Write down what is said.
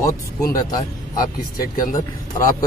बहुत सुकून रहता है आपकी स्टेट के अंदर और आपका।